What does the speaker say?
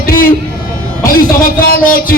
10 సంవత్సరాలు వచ్చి.